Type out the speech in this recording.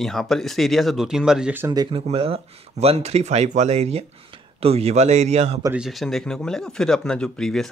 यहाँ पर इस एरिया से 2-3 बार रिजेक्शन देखने को मिला था, 135 वाला एरिया, तो ये वाला एरिया यहाँ पर रिजेक्शन देखने को मिलेगा। फिर अपना जो प्रीवियस